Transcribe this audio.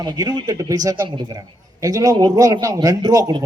நமக்கு 28 பைசா தான் கொடுக்குறாங்க. ஆக்சுவலாக 1 ரூபா கட்டினா அவங்க 2 ரூபா கொடுக்கணும்.